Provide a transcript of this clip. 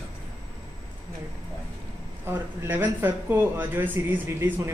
और 11 फेब को जो है सीरीज रिलीज होने।